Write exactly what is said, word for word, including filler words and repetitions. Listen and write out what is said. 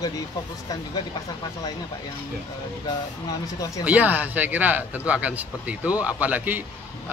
Juga difokuskan juga di pasar-pasar lainnya, Pak, yang ya. uh, juga mengalami situasi yang sama. Iya, saya kira tentu akan seperti itu, apalagi.